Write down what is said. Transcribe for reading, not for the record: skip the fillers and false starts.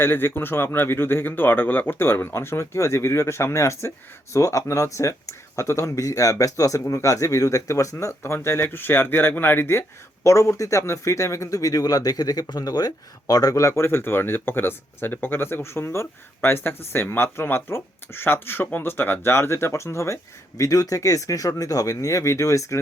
চাইলে যে কোনো সময় আপনারা ভিডিও দেখে কিন্তু অর্ডারগুলো করতে পারবেন। অনেক সময় কী হয় যে ভিডিও একটা সামনে আসছে, সো আপনারা হচ্ছে হয়তো তখন ব্যস্ত আছেন কোনো কাজে, ভিডিও দেখতে পারছেন না, তখন চাইলে একটু শেয়ার দিয়ে রাখবেন আইডি দিয়ে। পরবর্তীতে আপনার ফ্রি টাইমে কিন্তু ভিডিওগুলো দেখে দেখে পছন্দ করে অর্ডারগুলো করে ফেলতে পারেন। নিজের পকেট আছে, সাইডে পকেট আছে, খুব সুন্দর। প্রাইস থাকছে সেম, মাত্র মাত্র 750 টাকা। যার যেটা পছন্দ হবে ভিডিও থেকে স্ক্রিনশট নিতে হবে, নিয়ে ভিডিও স্ক্রিন।